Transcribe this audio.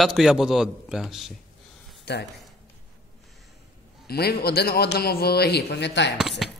Спочатку я буду перший. Так. Ми один одному вороги, пам'ятаємо це.